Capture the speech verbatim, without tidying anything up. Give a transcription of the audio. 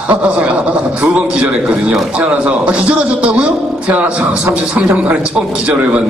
제가 두 번 기절했거든요. 태어나서. 아, 기절하셨다고요? 태어나서 삼십삼 년 만에 처음 기절을 해봤는데.